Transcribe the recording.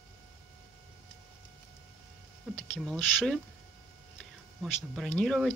Вот такие малыши. Можно бронировать.